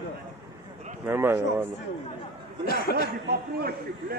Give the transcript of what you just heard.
Нормально, ладно. Бля, сзади попроще, бля.